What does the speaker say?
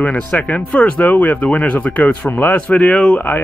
in a second. First though, we have the winners of the codes from last video. I